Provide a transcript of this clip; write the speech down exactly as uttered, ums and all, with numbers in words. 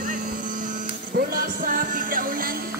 Bola sa Pigdaulan.